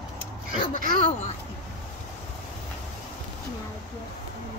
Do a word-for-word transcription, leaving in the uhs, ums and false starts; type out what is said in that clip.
Come on. Now just.